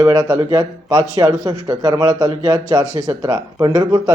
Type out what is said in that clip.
मंगळवेढा तालुक्यात 568, करमाळा तालुक्यात 417, पंढरपूर.